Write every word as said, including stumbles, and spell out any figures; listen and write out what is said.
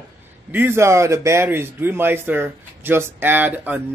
These are the batteries Grillmeister just add a.